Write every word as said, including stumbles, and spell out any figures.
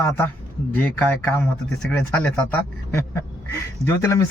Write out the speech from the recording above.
आता जे काय काम होतं ते सगळे झालेत. आता ज्योतीला मी.